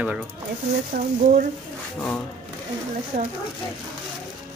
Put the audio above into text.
বাৰু। এইফালে চাওক গুৰ। এইফালে চাওক।